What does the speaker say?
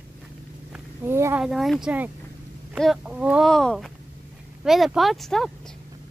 Yeah, the one trying. Whoa. Wait, the part stopped.